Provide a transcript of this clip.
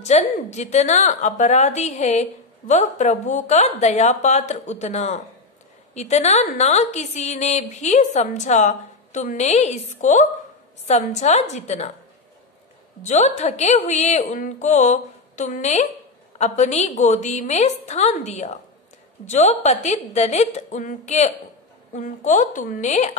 जन जितना अपराधी है वह प्रभु का दयापात्र उतना। इतना ना किसी ने भी समझा, तुमने इसको समझा जितना। जो थके हुए उनको तुमने अपनी गोदी में स्थान दिया, जो पतित दलित उनको तुमने।